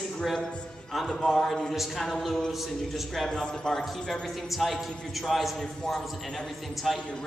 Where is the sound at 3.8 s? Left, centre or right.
Centre.